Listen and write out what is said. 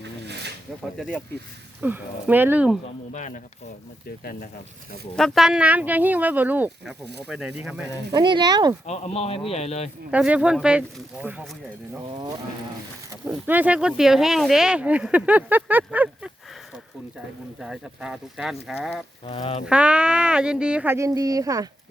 เดี๋ยวเขาจะเรียกผิด แม่ลืม สองหมู่บ้านนะครับก็มาเจอกันนะครับ ครับผม กัปตันน้ำจะหิ้วไว้บ่ลูก ครับผมเอาไปไหนดีครับแม่ อันนี้แล้ว เอาหม้อให้ผู้ใหญ่เลย เราจะพ่นไป เอาให้พ่อผู้ใหญ่เลยเนาะ ไม่ใช่ก๋วยเตี๋ยวแห้งเด้ ขอบคุณใจบุญใจศรัทธาทุกท่านครับ ครับ ค่ะ ยินดีค่ะ ยินดีค่ะ